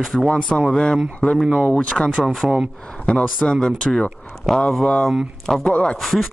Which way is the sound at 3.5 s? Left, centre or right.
Centre.